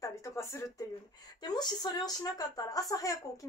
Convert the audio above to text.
たりとかするっていうね。で、もしそれをしなかったら朝早く起き